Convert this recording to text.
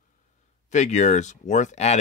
Figures worth adding.